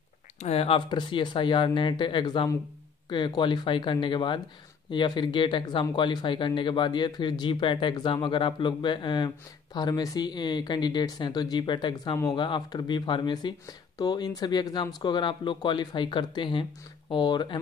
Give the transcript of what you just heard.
After CSIR NET exam qualify करने के बाद, या फिर gate exam qualify करने के बाद, या फिर GPAT exam, अगर आप लोग फार्मेसी कैंडिडेट्स हैं तो GPAT exam होगा after B pharmacy. तो इन सभी एग्ज़ाम्स को अगर आप लोग क्वालिफाई करते हैं और